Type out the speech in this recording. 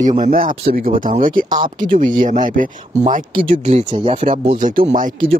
video में मैं आप सभी को बताऊंगा कि आपकी जो BGMI पे माइक की जो ग्लिच है या फिर आप बोल सकते हो माइक की जो